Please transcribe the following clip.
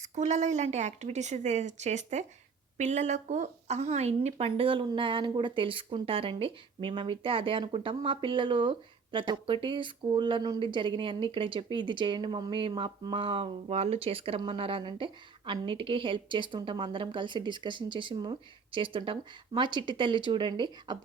స్కూళ్ళలో ఇలాంటి యాక్టివిటీస్ చేస్తే పిల్లలకు ఆహా ఇన్ని పండుగలు ఉన్నాయని కూడా తెలుసుకుంటారండి. మేమైతే అదే అనుకుంటాం. మా పిల్లలు ప్రతి ఒక్కటి స్కూళ్ళ నుండి జరిగినవన్నీ ఇక్కడ చెప్పి ఇది చేయండి మమ్మీ, మా మా వాళ్ళు చేసుకురమ్మన్నారు అని అంటే అన్నిటికీ హెల్ప్ చేస్తుంటాం. అందరం కలిసి డిస్కషన్ చేసి చేస్తుంటాం. మా చిట్టి తల్లి చూడండి.